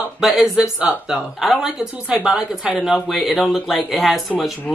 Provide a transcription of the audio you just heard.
But it zips up though. I don't like it too tight, but I like it tight enough where it don't look like it has too much room.